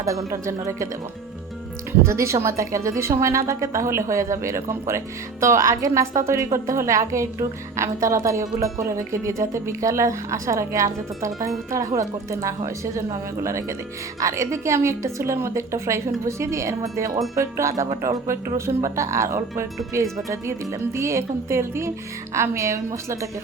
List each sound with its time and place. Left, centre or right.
0.0 s a woman's voice: right
2.0 s a woman's voice: right